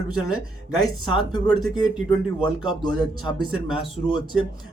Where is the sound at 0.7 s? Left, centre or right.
Centre.